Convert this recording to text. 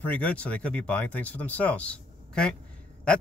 Pretty good, so they could be buying things for themselves. Okay, that.